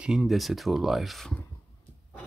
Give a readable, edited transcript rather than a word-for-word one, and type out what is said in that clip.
Tin Desetful Life.